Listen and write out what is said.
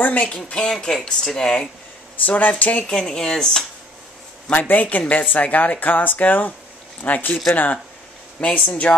We're making pancakes today. So what I've taken is my bacon bits I got at Costco. I keep in a mason jar.